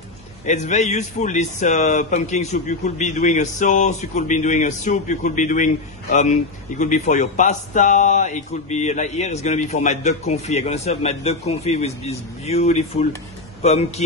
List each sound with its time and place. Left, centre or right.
0.5 s a man's voice: left
6.8 s a man's voice: left